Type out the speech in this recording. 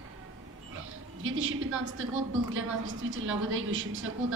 2015 год был для нас действительно выдающимся годом.